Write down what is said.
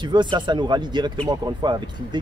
Tu veux, ça nous rallie directement, encore une fois, avec l'idée.